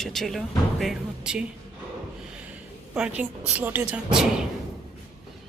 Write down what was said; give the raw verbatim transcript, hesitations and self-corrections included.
এসেছিল, বের হচ্ছি, পার্কিং স্লটে যাচ্ছি।